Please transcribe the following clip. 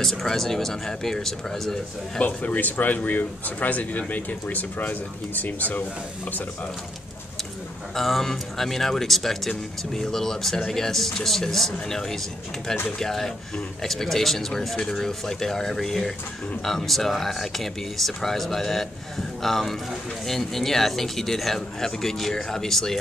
Surprised that he was unhappy or surprised that it happened? Both. Were you surprised? Were you surprised that he didn't make it? Were you surprised that he seemed so upset about it? I mean, I would expect him to be a little upset, I guess, just because I know he's a competitive guy. Expectations were through the roof like they are every year. So I can't be surprised by that. And yeah, I think he did have a good year. Obviously,